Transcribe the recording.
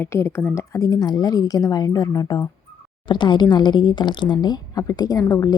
വഴറ്റിയെടുക്കുന്നുണ്ട്. അതിനി നല്ല രീതിക്കൊന്ന് വഴണ്ട് വരണം കേട്ടോ. അപ്പുറത്തെ അരി നല്ല രീതിയിൽ തിളയ്ക്കുന്നുണ്ട്. അപ്പോഴത്തേക്ക് നമ്മുടെ ഉള്ളി.